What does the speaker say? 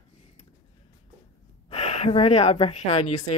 I'm really out of breath showing you, so